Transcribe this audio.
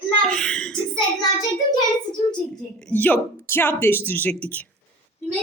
Çıksaydı ne yapacaktım? Kendi saçımı çekecektim. Yok, kağıt değiştirecektik.